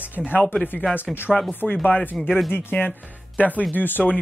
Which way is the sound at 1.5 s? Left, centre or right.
Left.